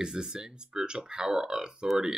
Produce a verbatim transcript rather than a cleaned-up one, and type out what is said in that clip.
Is the same spiritual power or authority.